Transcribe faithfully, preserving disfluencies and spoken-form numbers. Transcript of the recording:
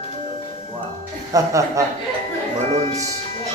Balloons.